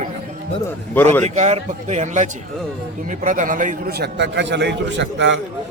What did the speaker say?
बरोबर आहे. अधिकार फक्त ह्यांनाच आहे. तुम्ही प्रधानाला विचारू शकता, कशाला विचारू शकता.